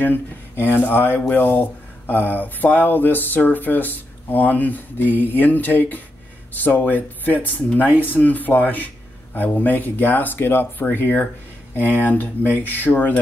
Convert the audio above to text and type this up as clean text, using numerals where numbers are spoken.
And I will file this surface on the intake so it fits nice and flush. I will make a gasket up for here and make sure that